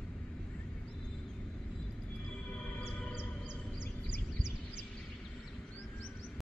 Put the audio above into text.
(no speech)